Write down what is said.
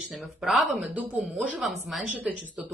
Вправами допоможе вам зменшити частоту.